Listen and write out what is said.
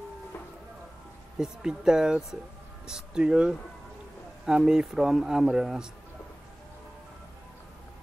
His petals steal army from amorous.